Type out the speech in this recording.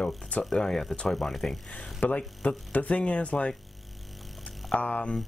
Oh yeah, the Toy Bonnie thing. But like the thing is like,